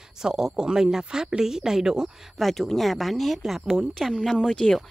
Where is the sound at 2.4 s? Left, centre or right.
Centre.